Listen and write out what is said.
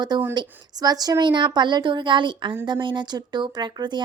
ఉంది. స్వచ్ఛమైన పల్లెటూరు గాలి, అందమైన చుట్టూ ప్రకృతి.